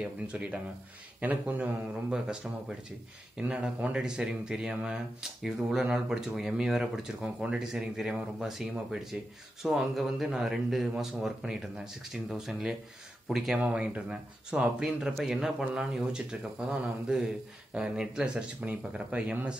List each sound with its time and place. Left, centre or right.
0.0 s speech: centre
13.6 s speech: centre